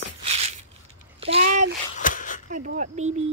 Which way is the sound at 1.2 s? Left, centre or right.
Right.